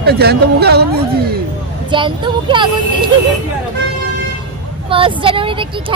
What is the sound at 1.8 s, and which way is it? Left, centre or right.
Speech, centre.